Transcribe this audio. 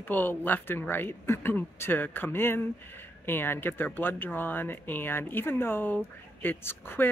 People left and right to come in and get their blood drawn, and even though it's quick.